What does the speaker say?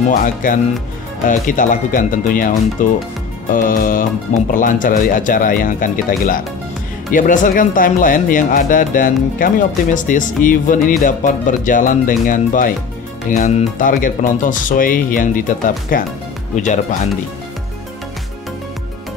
Semua akan kita lakukan tentunya untuk memperlancar dari acara yang akan kita gelar. Ya, berdasarkan timeline yang ada dan kami optimistis event ini dapat berjalan dengan baik dengan target penonton sesuai yang ditetapkan, ujar Pak Andi.